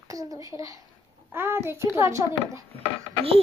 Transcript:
Kırıldı bir şöyle. Aa, Bir parçalıyordu.